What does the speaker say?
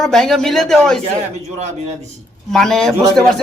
ভেঙে মিলে দেওয়া হয়েছে। আমি জোড়া মিলা দিছি। মানে বুঝতে পারছি।